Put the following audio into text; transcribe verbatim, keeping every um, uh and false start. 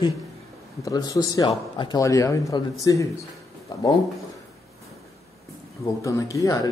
Entrada social. Aquela ali é a entrada de serviço, tá bom? Voltando aqui, a área.